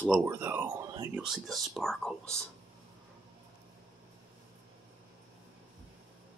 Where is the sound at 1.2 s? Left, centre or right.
Centre.